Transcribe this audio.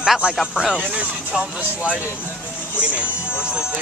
That like a pro. Beginners, you tell them to slide in. What do you mean?